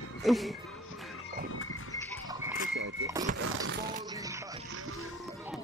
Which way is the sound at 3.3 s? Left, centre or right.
Right.